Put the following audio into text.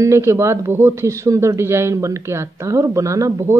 बनने के बाद बहुत ही सुंदर डिजाइन बन के आता है और बनाना बहुत।